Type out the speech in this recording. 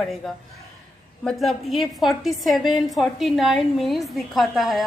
पड़ेगा। मतलब ये 47 49 मिनट्स दिखाता है।